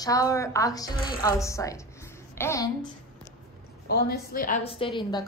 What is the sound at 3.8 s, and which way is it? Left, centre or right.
A woman's voice, left.